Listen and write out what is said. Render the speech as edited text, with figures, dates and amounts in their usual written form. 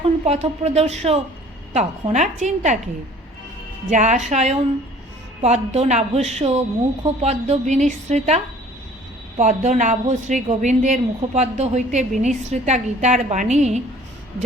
পথপ্রদর্শক, তখন আর চিন্তা কি? যা স্বয়ং পদ্মনাভস্য মুখপদ্ম বিনিসৃতা, পদ্মনাভ শ্রী গোবিন্দের মুখপদ্ম হইতে বিনিসৃতা গীতার বাণী।